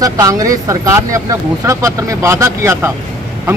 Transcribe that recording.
कांग्रेस सरकार ने अपने घोषणा पत्र में वादा किया था, हम।